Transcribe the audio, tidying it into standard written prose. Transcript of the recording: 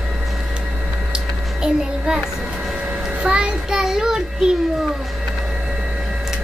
En el vaso. Falta el último.